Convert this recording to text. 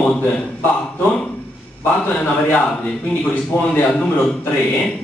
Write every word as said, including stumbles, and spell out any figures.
Button, button è una variabile, quindi corrisponde al numero tre.